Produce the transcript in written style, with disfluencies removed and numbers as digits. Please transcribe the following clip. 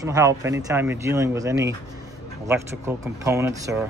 Help anytime you're dealing with any electrical components or